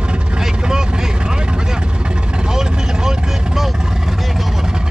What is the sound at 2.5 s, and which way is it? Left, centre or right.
Vehicle, centre.